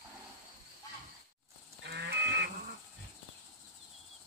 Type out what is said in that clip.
(no speech)